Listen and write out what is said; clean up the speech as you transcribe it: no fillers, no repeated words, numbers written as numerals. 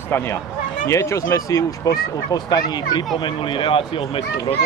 Povstania. Niečo sme si už o povstaní pripomenuli reláciou Mesto v rozhlase.